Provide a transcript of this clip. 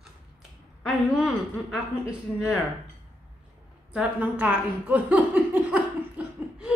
Ayun, ang aking isinare. Sarap ng kain ko.